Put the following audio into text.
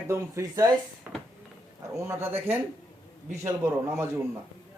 একদম free size. আর ওড়নাটা দেখেন বিশাল বড় নামাজি ওড়না।